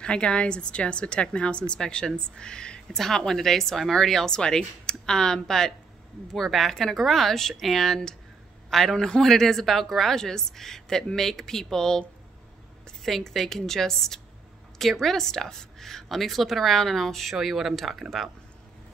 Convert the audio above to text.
Hi guys, it's Jess with Technihouse Inspections. It's a hot one today, so I'm already all sweaty. But we're back in a garage, and I don't know what it is about garages that make people think they can just get rid of stuff. Let me flip it around and I'll show you what I'm talking about.